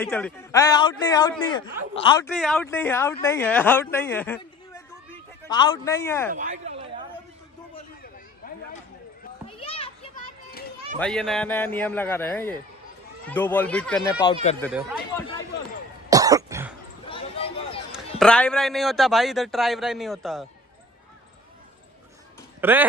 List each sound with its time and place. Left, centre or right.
0.0 s a man's voice: centre
2.2 s a man's voice: centre
4.4 s a sound: centre
6.3 s a sound: right
9.5 s children playing: centre
11.0 s a man's voice: centre
14.2 s speech: centre
14.6 s a man's voice: centre
15.1 s a sound: centre
16.1 s cough: centre
17.0 s a sound: centre
17.9 s a man's voice: centre
22.6 s speech: centre